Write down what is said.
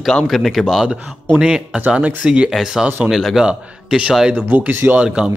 काम करने के बाद उन्हें अचानक से ये एहसास होने लगा कि शायद वो किसी और काम।